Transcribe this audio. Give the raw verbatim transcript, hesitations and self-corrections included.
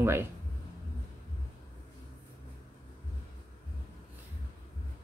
Vậy.